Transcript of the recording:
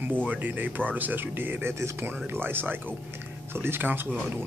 More than their predecessor did at this point in the life cycle. So these consoles are doing